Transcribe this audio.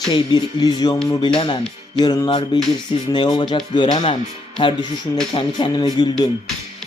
Şey bir illüzyon mu bilemem. Yarınlar belirsiz, ne olacak göremem. Her düşüşümde kendi kendime güldüm.